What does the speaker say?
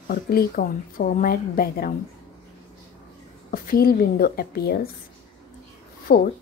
or click on Format Background. A fill window appears. Fourth,